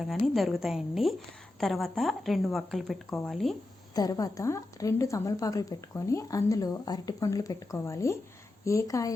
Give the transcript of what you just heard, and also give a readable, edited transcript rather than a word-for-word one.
కానీ దొరుకుతాయండి. తర్వాత 2 వక్కలు పెట్టుకోవాలి. తర్వాత 2 తమలపాకులు పెట్టుకొని అందులో అరటి పండ్లు పెట్టుకోవాలి. ఏ కాయ